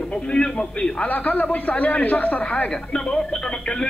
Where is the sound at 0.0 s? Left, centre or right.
Centre.